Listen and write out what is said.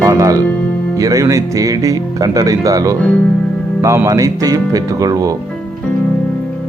ஆனால் இறைவனை தேடி கண்டடைந்தாலோ நாம் அனைத்தையும் பெற்றுக்கொள்வோம்.